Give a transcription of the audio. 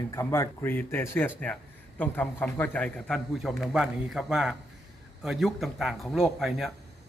คำว่าครีเทเชียสเนี่ยต้องทำความเข้าใจกับท่านผู้ชมทางบ้านอย่างนี้ครับว่า ยุคต่างๆของโลกไปเนี่ย